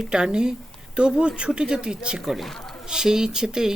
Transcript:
টানে, তবুও ছুটে যেতে ইচ্ছে করে। সেই ইচ্ছেতেই।